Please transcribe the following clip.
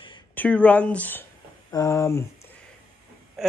Two runs.